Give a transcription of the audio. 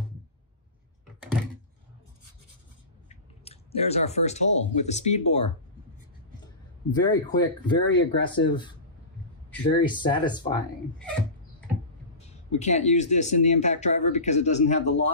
There's our first hole with the Speedbore. Very quick, very aggressive, very satisfying. We can't use this in the impact driver because it doesn't have the